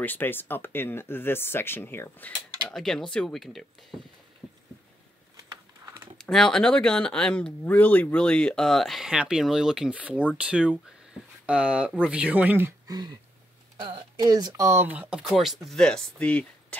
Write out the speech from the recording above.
Space up in this section here. Again, we'll see what we can do. Now, another gun I'm really, really happy and really looking forward to reviewing is of course, this, the